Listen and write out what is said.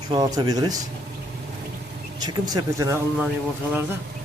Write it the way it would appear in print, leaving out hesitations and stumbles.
Çoğaltabiliriz. Çakım sepetine alınan yumurtalarda.